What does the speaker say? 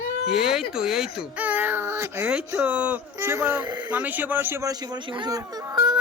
এই তো, এই তো, এই তো, শুয়ে পড়ো মামি, শুয়ে পড়ো, শুয়ে পড়ো, শুয়ে পড়ো, শুয়ে পড়ো, শুয়ে পড়ো।